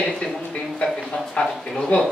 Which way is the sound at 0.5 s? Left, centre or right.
Left.